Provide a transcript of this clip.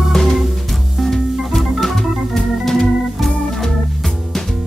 (no speech)